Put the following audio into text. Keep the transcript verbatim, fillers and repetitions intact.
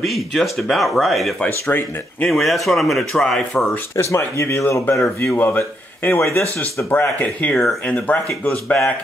Be just about right if I straighten it. Anyway, that's what I'm gonna try first. This might give you a little better view of it. Anyway, this is the bracket here, and the bracket goes back.